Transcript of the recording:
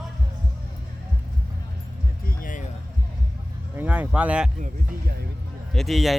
เวทีใหญ่เหรอ เป็นไง ฟ้าแหละ เออ เวทีใหญ่ เวทีใหญ่ เวทีใหญ่